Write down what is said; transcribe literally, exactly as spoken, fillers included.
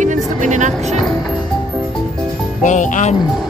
Instant win in action. Well, I'm